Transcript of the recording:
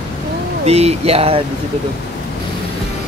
Di situ tuh.